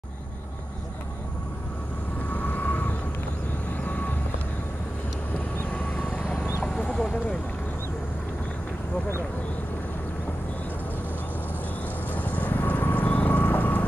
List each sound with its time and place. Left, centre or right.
2.3 s vehicle: left
5.7 s vehicle: left
6.6 s a sound: left
12.1 s vehicle: left